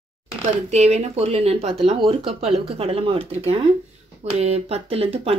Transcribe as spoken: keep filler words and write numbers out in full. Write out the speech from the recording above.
இப்போ அதுக்கு தேவையான பொருள் என்னென்னு பார்த்தலாம். ஒரு கப் அளவுக்கு கடலை மாவு எடுத்திருக்கேன். ஒரு பத்துலேருந்து பன்னெண்டு.